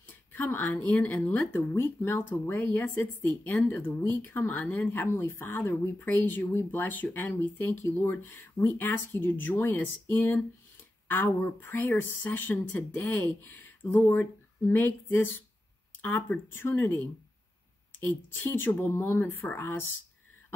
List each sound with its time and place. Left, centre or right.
0.4 s a woman's voice: left